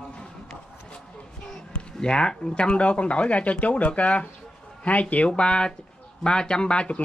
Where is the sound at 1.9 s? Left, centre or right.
Centre.